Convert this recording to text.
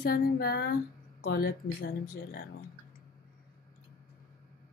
می‌زنیم و قالب می‌زنیم ژله رو.